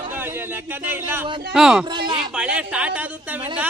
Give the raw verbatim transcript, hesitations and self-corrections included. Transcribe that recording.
ಲೆಕ್ಕನೇ ಇಲ್ಲ. ಹ್ಞೂ. ಈಗ ಮಳೆ ಸ್ಟಾರ್ಟ್ ಆದುತ್ತವಿಂದ.